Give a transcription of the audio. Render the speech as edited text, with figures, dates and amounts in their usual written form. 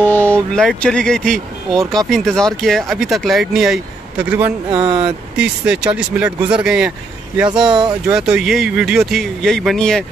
तो लाइट चली गई थी और काफ़ी इंतज़ार किया है, अभी तक लाइट नहीं आई। तकरीबन 30 से 40 मिनट गुज़र गए हैं। लिहाजा जो है तो यही वीडियो थी, यही बनी है।